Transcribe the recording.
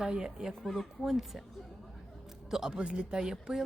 Як волоконце, то або злітає пил.